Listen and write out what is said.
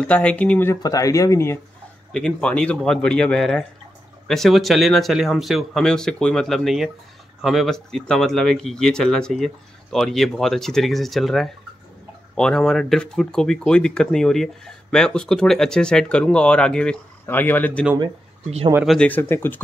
चलता है कि नहीं मुझे पता, आइडिया भी नहीं है, लेकिन पानी तो बहुत बढ़िया बह रहा है। वैसे वो चले ना चले हमें उससे कोई मतलब नहीं है, हमें बस इतना मतलब है कि ये चलना चाहिए और ये बहुत अच्छी तरीके से चल रहा है। और हमारा ड्रिफ्ट वुड को भी कोई दिक्कत नहीं हो रही है। मैं उसको थोड़े अच्छे से सेट करूँगा और आगे वाले दिनों में, क्योंकि हमारे पास देख सकते हैं कुछ।